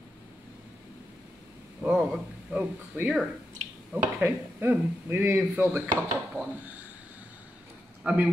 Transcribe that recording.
Oh, look. Oh, clear. Okay. We didn't even fill the cup up on. I mean,